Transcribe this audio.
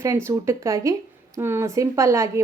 Friends, ಊಟಕ್ಕಾಗಿ ಸಿಂಪಲ್ಲಾಗಿ.